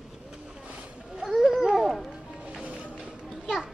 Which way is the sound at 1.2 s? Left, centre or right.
Centre.